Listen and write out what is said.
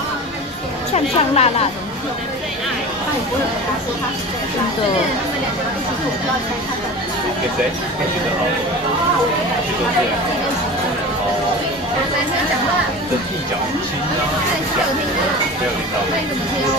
呛呛辣辣的，真的。给谁？给许哲豪。许哲豪。哦。这地角很轻啊。没有听到。没有听到。